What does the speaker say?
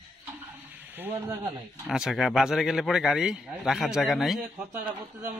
আচ্ছা, বাজারে গেলে পরে গাড়ি রাখার জায়গা নাই। খরচাটা করতে।